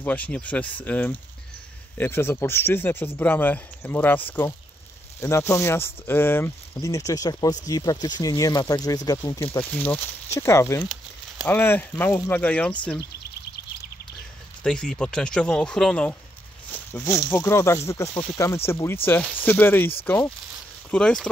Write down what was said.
Właśnie przez Opolszczyznę, przez Bramę Morawską. Natomiast w innych częściach Polski jej praktycznie nie ma, także jest gatunkiem takim no, ciekawym, ale mało wymagającym. W tej chwili pod częściową ochroną. W ogrodach zwykle spotykamy cebulicę syberyjską, która jest